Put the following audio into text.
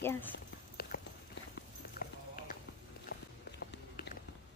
Yes.